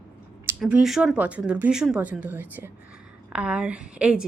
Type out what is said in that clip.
ভীষণ পছন্দ, ভীষণ পছন্দ হয়েছে। আর এই যে।